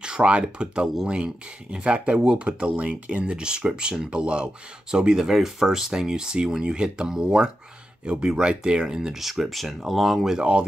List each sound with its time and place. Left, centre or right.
0.0 s speech: right